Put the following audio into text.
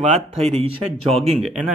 વાત થઈ રહી છે જોગિંગ, એના.